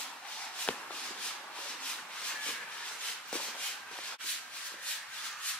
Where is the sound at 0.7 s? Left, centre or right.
Left.